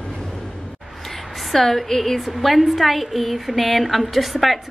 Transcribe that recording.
So it is Wednesday evening. I'm just about to